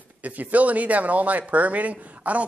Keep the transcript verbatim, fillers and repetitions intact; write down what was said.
If you feel the need to have an all-night prayer meeting, I don't